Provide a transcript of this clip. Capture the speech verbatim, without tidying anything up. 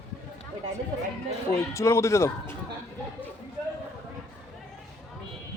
ওই চুলার মধ্যে দিয়ে দাও।